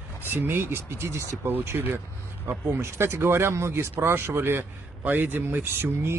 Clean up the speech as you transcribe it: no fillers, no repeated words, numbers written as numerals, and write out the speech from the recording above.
Семей из 50 получили помощь. Кстати говоря, многие спрашивали, поедем мы в Сюник.